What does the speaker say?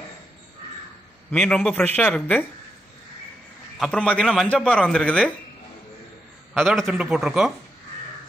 மீன் ரொம்ப ஃப்ரெஷ்ஷாக இருக்குது. அப்புறம் பார்த்தீங்கன்னா மஞ்சப்பாறை வந்திருக்குது, அதோட துண்டு போட்டிருக்கோம்.